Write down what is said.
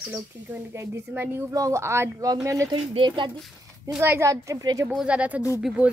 लोग ठीक होंगे। This is my new vlog. आज व्लॉग में हमने थोड़ी देर कर दी क्योंकि गाइस आज टेम्परेचर बहुत ज़्यादा था, धूप भी बहुत।